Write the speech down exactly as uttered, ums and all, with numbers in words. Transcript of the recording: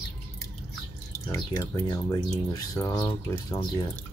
Estão aqui a apanhar um banhinho de sol, com este é um dia.